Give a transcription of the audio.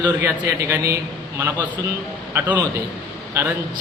दोरगे या ठिकाणी मनापासून आठवण होते, कारण.